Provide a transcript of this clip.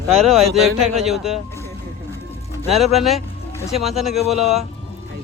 काय रे भाई, तू एकटा एकटा जेवत नाही रे प्रणय, कसे माणसानं काय बोलावा.